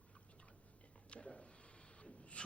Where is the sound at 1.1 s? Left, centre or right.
Left.